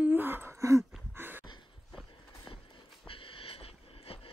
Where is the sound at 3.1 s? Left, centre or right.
Left.